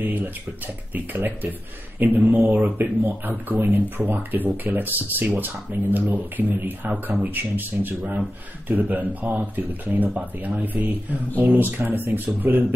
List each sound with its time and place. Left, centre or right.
0.0 s speech: right